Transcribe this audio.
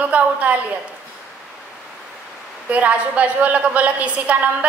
का उठा लिया था। फिर आजू बाजू वालों को बोला किसी का नंबर।